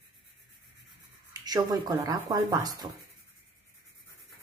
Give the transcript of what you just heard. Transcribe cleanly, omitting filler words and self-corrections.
Și o voi colora cu albastru.